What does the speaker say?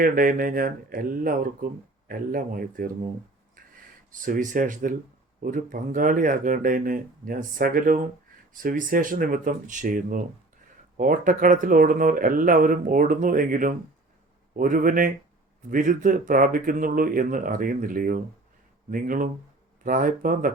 ഞാൻ എല്ലാവർക്കും എല്ലാമായി തീർന്നു. സുവിശേഷത്തിൽ ഒരു പങ്കാളിയാകേണ്ടതിന് ഞാൻ സകലവും സുവിശേഷ നിമിത്തം ചെയ്യുന്നു. ഓട്ടക്കളത്തിൽ ഓടുന്നവർ എല്ലാവരും ഓടുന്നു എങ്കിലും ഒരുവനെ വിരുത് പ്രാപിക്കുന്നുള്ളൂ എന്ന് അറിയുന്നില്ലയോ? നിങ്ങളും പ്രാപിപ്പാൻ.